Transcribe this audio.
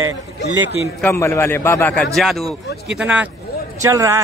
लेकिन कंबल वाले बाबा का जादू कितना चल रहा।